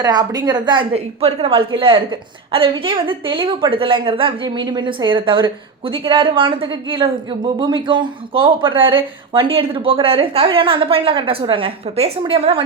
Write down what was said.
அப்படிங்கிறது தான் இந்த இப்போ இருக்கிற வாழ்க்கையில் இருக்குது. அதை விஜய் வந்து தெளிவுபடுத்தலைங்கிறது தான் விஜய் மீண்டும் மீண்டும் செய்கிற தவறு. குதிக்கிறாரு வானத்துக்கு கீழே பூமிக்கும், கோவப்படுறாரு, வண்டி எடுத்துகிட்டு போகிறாரு. காவிரி ஆனால் அந்த பாயிண்ட்லாம் கரெக்டாக சொல்கிறாங்க. இப்போ பேச முடியாமல் தான்.